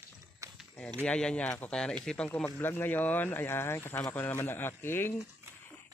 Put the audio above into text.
Ayan, niyaya niya ako. Kaya naisipan ko mag-vlog ngayon. Ayan, kasama ko na naman ang aking